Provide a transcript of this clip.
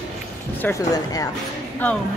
Starts with an F. Oh.